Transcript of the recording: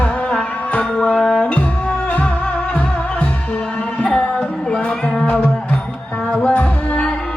จนหวาน หวานทั้งวาจาหวานตาหวาน